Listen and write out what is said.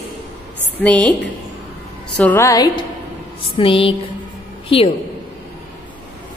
Snake. So write snake here.